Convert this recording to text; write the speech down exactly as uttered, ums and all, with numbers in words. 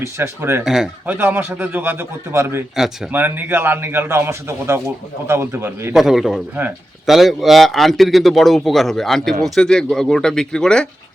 বিশ্বাস করে হ্যাঁ। হয়তো আমার সাথে যোগাযোগ করতে পারবে। আচ্ছা। মানে নিগাল আর নিগালটা আমার সাথে কথা কথা বলতে পারবে। কথা বলতে পারবে। হ্যাঁ। তাহলে আহ, আন্টির কিন্তু বড় উপকার হবে। আন্টি বলছে যে গ- গরুটা বিক্রি করে।